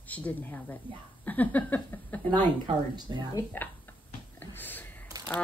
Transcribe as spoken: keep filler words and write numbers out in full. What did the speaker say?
She didn't have it. Yeah. And I encourage that. Yeah.